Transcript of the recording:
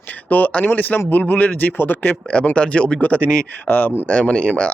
তো আমিনুল ইসলাম বুলবুলের যে পদক্ষেপ এবং তার যে অভিজ্ঞতা তিনি মানে।